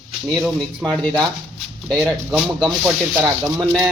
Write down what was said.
ನೀರು mix ಮಾಡ್ದಿದ direct gum ಕೊಟ್ಟಿರ್ತಾರೆ. ಆ ಗಮ್ಮನ್ನೇ.